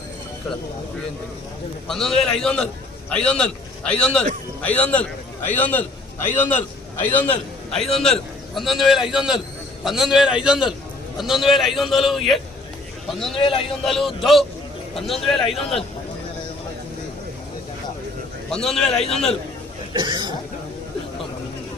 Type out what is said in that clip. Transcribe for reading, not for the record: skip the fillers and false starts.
ఇక్కడ 19,500, 500, 500, 500, 500, 500, 500, 500, 19,500, 19,500, 19,500, 19,500 దో, 19,500, 19,500.